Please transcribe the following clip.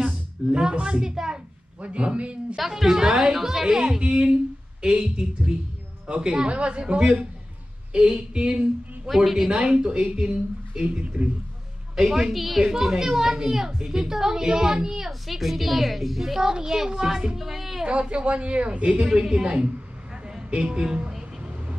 Legacy. What do you mean? He died 1883. Okay. When was he born? Compute. 1849 to 1883. 1829. I mean, 18, 41 years. 60 years. 41 years. 31 years. 1829. 18.